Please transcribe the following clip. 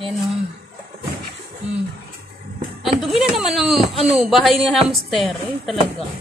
Ayan o. Ang dumi na naman ng ano, bahay ni hamster. Eh, talaga.